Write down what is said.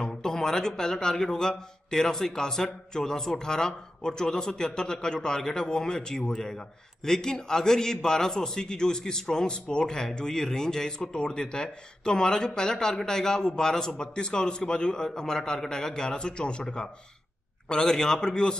तो हमारा जो पहला टारगेट होगा 1361, 1418 और 1473 तक का जो टारगेट है वो हमें अचीव हो जाएगा। लेकिन अगर ये 1280 की जो इसकी स्ट्रॉन्ग सपोर्ट है, जो ये रेंज है, इसको तोड़ देता है तो हमारा जो पहला टारगेट आएगा वो 1232 का और उसके बाद जो हमारा टारगेट आएगा 1164 का। और अगर यहाँ पर भी वो